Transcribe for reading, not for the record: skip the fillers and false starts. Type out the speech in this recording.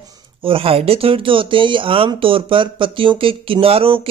और हाइडेथोइड जो होते हैं ये आमतौर पर पत्तियों के किनारों के